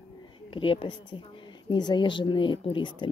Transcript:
Крепости, не заезженные туристами.